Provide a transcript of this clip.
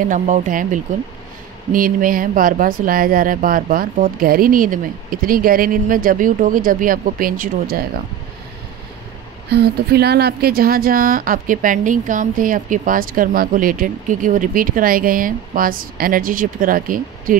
नंब out हैं, बिल्कुल नींद में है, बार बार सुलाया जा रहा है, बार बार, बहुत गहरी नींद में, इतनी गहरी नींद में जब भी उठोगे जब भी आपको पेन शुरू हो जाएगा। हाँ, तो फिलहाल आपके जहाँ जहाँ आपके पेंडिंग काम थे आपके पास्ट कर्मा को रिलेटेड, क्योंकि वो रिपीट कराए गए हैं past energy shift करा के 3।